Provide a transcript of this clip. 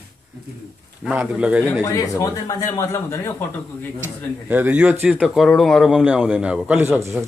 महादेव लगाइदियो नि एकछिन। मान्छेलाई मतलब हुँदैन क्या फोटोको खिच्नु। यो चिज त करोडौँ अरबौँले आउँदैन अब, कसले सक्छ?